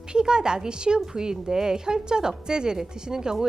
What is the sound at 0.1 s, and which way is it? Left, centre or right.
A woman's voice, right.